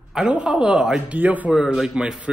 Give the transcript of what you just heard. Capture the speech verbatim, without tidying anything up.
I don't have an idea for like my first.